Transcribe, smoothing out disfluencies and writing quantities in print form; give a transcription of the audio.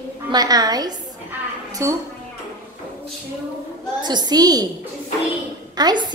My eyes to see. I.